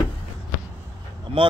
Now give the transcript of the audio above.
I'm